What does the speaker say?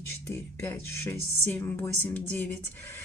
4, 5, 6, 7, 8, 9.